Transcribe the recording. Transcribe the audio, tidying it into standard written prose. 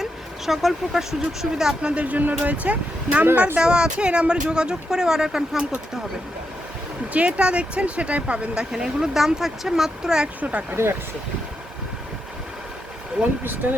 সকল প্রকার সুযোগ সুবিধা আপনাদের জন্য রয়েছে। নাম্বার দেওয়া আছে, এই নাম্বারে যোগাযোগ করে অর্ডার কনফার্ম করতে হবে। যেটা দেখছেন সেটাই পাবেন। দেখেন, এগুলোর দাম থাকছে মাত্র 100 টাকা। এটা 100। ওয়ান পিসটা।